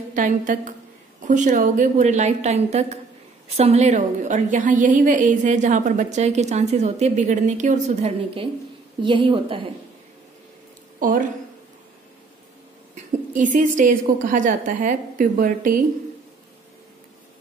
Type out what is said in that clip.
Time तक खुश रहोगे, पूरे लाइफ टाइम तक संभले रहोगे। और यहाँ यही वह एज है जहाँ पर बच्चे के चांसेस होते हैं बिगड़ने के और सुधरने के, यही होता है। और इसी स्टेज को कहा जाता है प्यूबर्टी।